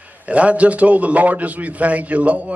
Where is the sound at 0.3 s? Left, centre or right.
Right.